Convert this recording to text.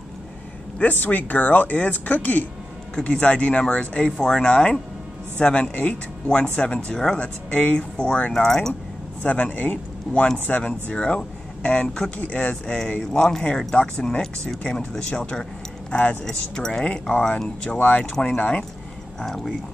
This sweet girl is Cookie. Cookie's ID number is A4978170. That's A4978170. And Cookie is a long-haired dachshund mix who came into the shelter as a stray on July 29th. We